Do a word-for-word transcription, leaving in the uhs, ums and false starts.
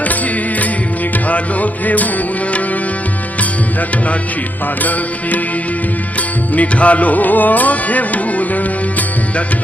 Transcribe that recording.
पालखी निघालो घेऊन, दत्ताची पालखी निघालो घेऊन. दत्ता.